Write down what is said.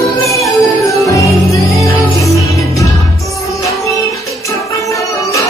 Me a little.